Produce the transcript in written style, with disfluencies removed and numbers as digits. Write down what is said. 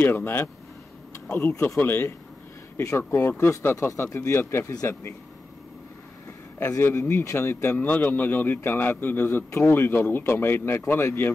Érne az utca fölé, és akkor közterület használati díjat kell fizetni. Ezért nincsen itt, nagyon-nagyon ritkán látni úgynevezett trollidarut, amelynek van egy ilyen.